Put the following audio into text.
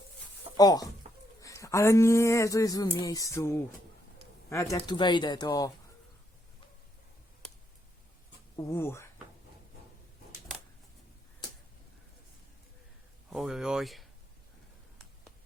O! Ale nie, to jest w złym miejscu. Nawet jak tu wejdę, to. Uuu. Oj, oj, oj.